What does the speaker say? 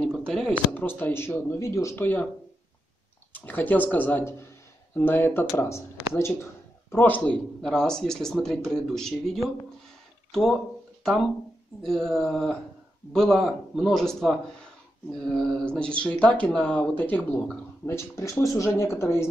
Не повторяюсь, а просто еще одно видео, что я хотел сказать на этот раз. Значит, прошлый раз, если смотреть предыдущее видео, то там было множество значит, шиитаки на вот этих блоках. Значит, пришлось уже некоторые из